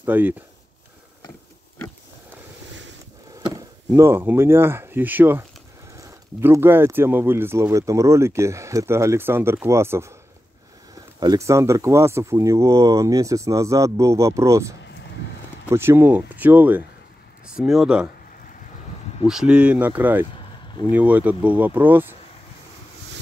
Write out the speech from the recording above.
Стоит. Но у меня еще другая тема вылезла в этом ролике. Это Александр Квасов. Александр Квасов, у него месяц назад был вопрос, почему пчелы с меда ушли на край. У него этот был вопрос.